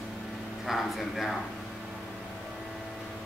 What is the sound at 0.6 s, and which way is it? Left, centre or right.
Speech, centre.